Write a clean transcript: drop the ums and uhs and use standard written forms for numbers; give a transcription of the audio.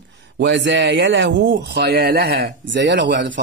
وزايله خيالها، زايله يعني.